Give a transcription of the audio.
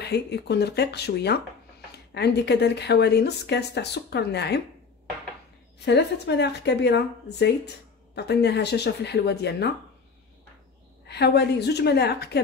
يكون رقيق شوية. عندي كذلك حوالي نص كاس تاع سكر ناعم، 3 ملاعق كبيرة زيت تعطينا هشاشة في الحلوة ديالنا، حوالي 2 ملاعق.